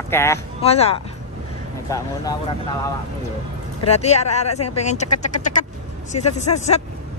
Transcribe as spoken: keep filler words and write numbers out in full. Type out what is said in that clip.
Akeh. Masa? Nek gak ngono aku ora kenal awakmu yo. Berarti arek-arek sing pengen ceket ceket ceket, siset siset siset.